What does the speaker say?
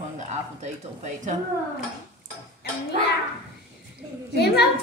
Gewoon de avondeten opeten. En ja.